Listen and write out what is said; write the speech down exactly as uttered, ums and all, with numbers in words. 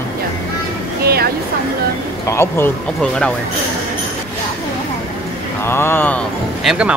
Dạ. Ghe ở dưới sông lên. Còn ốc hương, ốc hương ở đâu em? Dạ, ốc hương ở ngoài. Ồ, em cái màu.